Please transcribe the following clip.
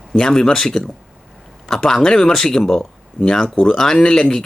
ഞാൻ വിമർശിക്കുന്നു. അപ്പോൾ അങ്ങനെ വിമർശിക്കുമ്പോൾ ഞാൻ ഖുർആനിനെ ലംഘിക്കുന്നു.